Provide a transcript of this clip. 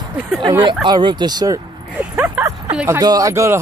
I ripped this shirt. I go to.